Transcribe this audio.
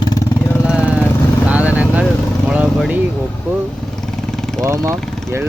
ഇതിലുള്ള സാധനങ്ങൾ മുളക് പൊടി, ഉപ്പ്, ഓമം, എള്ള്.